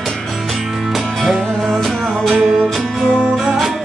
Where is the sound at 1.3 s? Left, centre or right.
Centre.